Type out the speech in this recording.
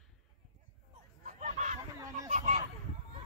Somebody on this side.